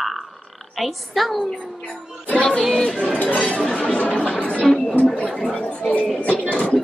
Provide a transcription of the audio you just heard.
아이송.